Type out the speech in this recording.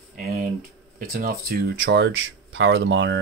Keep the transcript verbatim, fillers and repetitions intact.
And it's enough to charge, power the monitor.